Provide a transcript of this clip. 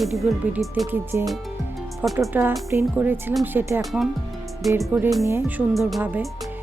Beautiful BD থেকে যে ফটোটা প্রিন্ট করেছিলাম সেটা এখন বের করে নিয়ে সুন্দরভাবে।